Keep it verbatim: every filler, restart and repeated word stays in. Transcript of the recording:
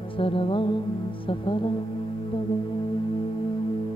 सर्वं सफलं भवेत्।